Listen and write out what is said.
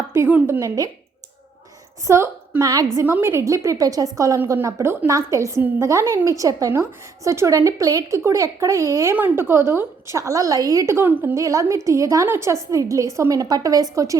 హ్యాపీగా ఉంటుందండి. So maximum మీరు ఇడ్లీ ప్రిపేర్ చేసుకోవాలనుకున్నప్పుడు నాకు తెలిసిందిగా నేను మీకు చెప్పాను. సో చూడండి, ప్లేట్కి కూడా ఎక్కడ ఏం అంటుకోదు, చాలా లైట్గా ఉంటుంది. ఇలా మీరు తీయగానే వచ్చేస్తుంది ఇడ్లీ. సో మినపట్టు వేసుకోవచ్చు.